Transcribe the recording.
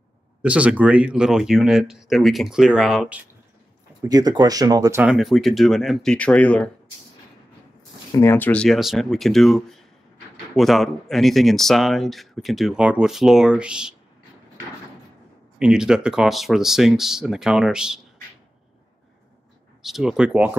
This is a great little unit that we can clear out. We get the question all the time if we could do an empty trailer. And the answer is yes. We can do without anything inside. We can do hardwood floors. And you deduct the cost for the sinks and the counters. Let's do a quick walk.